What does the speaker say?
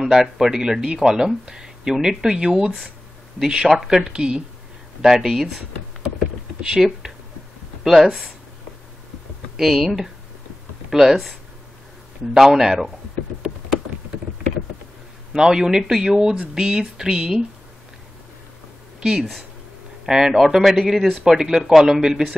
That particular D column, you need to use the shortcut key, that is shift plus end plus down arrow. Now you need to use these three keys and automatically this particular column will be